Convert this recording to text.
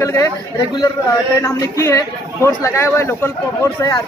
गए। Regular train हमने की है, फोर्स लगाया हुआ है, लोकल फोर्स है।